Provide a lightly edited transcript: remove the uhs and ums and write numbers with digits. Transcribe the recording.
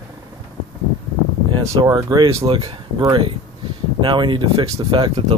And so our grays look gray. Now we need to fix the fact that the